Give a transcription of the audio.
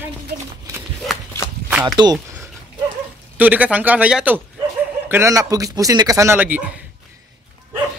Nah, tu. Tu dekat sangkar saja tu. Kena nak pergi pusing dekat sana lagi.